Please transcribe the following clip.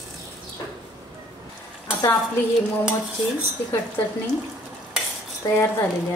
आता आपली ही मोमोजची तिखट चटणी तयार झालेली आहे.